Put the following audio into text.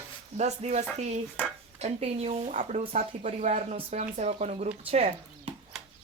10 દિવસથી કન્ટિન્યુ આપણું સાથી પરિવારનું સ્વયંસેવકોનું ગ્રુપ છે.